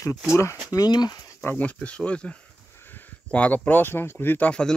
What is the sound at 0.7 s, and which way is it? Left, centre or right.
Speech, left.